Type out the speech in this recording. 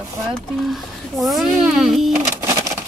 Pati. Sí.